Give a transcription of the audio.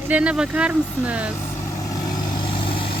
Bakar mısınız?